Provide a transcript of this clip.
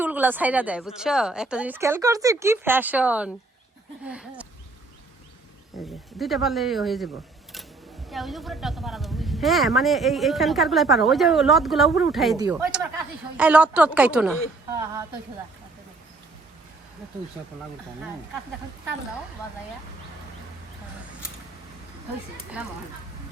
চুলগুলা ছাইরা দেয়, বুঝছো? একটা জিনিস খেয়াল করছি, কি ফ্যাশন। দুইটা পারলে হয়ে যাব। হ্যাঁ, মানে এইখানকার গুলাই পারো, ওই যে লত গুলা উপরে উঠাই দিও। এই লত টত কাইটো না।